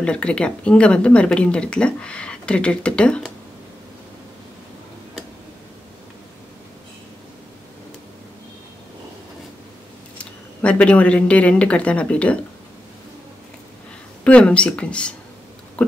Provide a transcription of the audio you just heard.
இருக்கிற கேப் இங்கே வந்து மறுபடியும் இந்த இடத்துல த்ரெட் எடுத்துட்டு மறுபடியும் ஒரு ரெண்டு கர்தானா பீடு 2 mm சீக்வன்ஸ்.